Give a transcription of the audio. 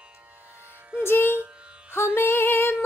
जी हमें।